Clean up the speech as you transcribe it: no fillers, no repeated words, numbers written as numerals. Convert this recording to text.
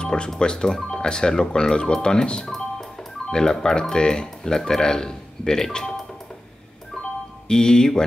Por supuesto, hacerlo con los botones de la parte lateral derecha. Y bueno,